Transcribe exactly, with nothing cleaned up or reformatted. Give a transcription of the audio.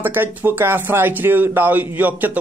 កិច្ចធ្វើការស្រាវជ្រាវដោយយកចិត្ត។